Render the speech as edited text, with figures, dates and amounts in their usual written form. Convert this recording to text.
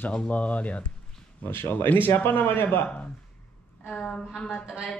Masya Allah, lihat. Masya Allah. Ini siapa namanya, Mbak? Muhammad Raid.